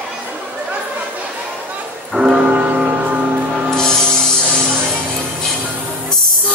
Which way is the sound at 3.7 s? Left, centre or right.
Centre.